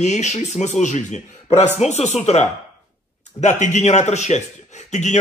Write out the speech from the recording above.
Смысл жизни. Проснулся с утра, да, ты генератор счастья. Ты генератор.